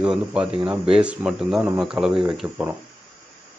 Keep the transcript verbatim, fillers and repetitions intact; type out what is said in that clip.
இது வந்து பார்த்திங்கன்னா பேஸ் மட்டும்தான் நம்ம கலவை வைக்க போகிறோம்.